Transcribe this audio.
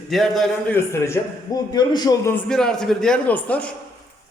Diğer dairemi de göstereceğim. Bu görmüş olduğunuz 1+1 değerli dostlar.